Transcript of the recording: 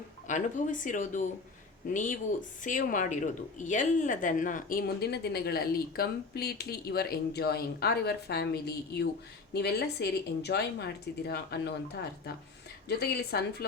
ಅನುಭವಿಸಿರೋದು, ನೀವು ಸೇವ್ ಮಾಡಿರೋದು ಎಲ್ಲದನ್ನು ಈ ಮುಂದಿನ ದಿನಗಳಲ್ಲಿ completely you're enjoying, or your family, you, ನೀವೆಲ್ಲ ಸೇರಿ ಎಂಜಾಯ್ ಮಾಡ್ತಿದ್ದೀರಾ ಅನ್ನುವಂಥ ಅರ್ಥ. ಜೊತೆಗೆ ಇಲ್ಲಿ ಸನ್ಫ್ಲವರ್.